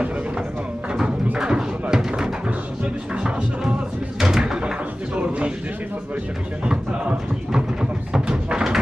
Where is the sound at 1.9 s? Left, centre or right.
Centre.